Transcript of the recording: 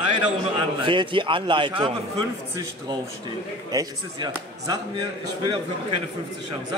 Leider ohne Anleitung. Fehlt die Anleitung. Ich habe 50 draufstehen. Echt? Es ist ja. Sag mir, ich will aber keine 50 haben. Sag